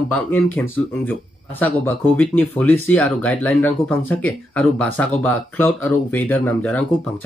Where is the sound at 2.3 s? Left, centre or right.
Centre.